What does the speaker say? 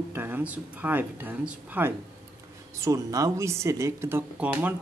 Times 5 times 5. So now we select the common